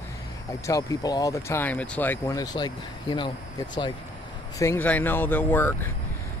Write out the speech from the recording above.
I tell people all the time, it's like when it's like, you know, it's like things I know that work.